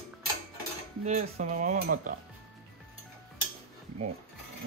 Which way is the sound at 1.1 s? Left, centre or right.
Right.